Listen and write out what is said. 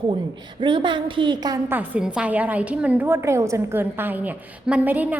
คุณ หรือบางทีการตัดสินใจอะไรที่มันรวดเร็วจนเกินไปเนี่ยมันไม่ได้น